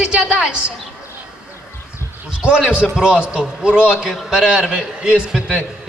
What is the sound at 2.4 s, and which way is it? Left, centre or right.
A man's voice, centre.